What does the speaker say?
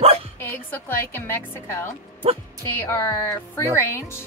Eggs look like in Mexico. They are free range.